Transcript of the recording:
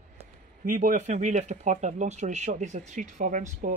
We bought it off him, we left it parked up. Long story short, this is a 3 to 5 M Sport.